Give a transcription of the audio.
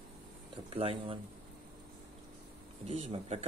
The blind one. This is my plakat.